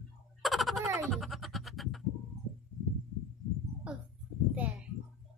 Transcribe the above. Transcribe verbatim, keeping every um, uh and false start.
Where are you? Oh, there.